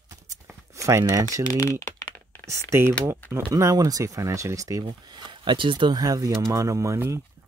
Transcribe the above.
financially stable. No, I wouldn't say financially stable. I just don't have the amount of money.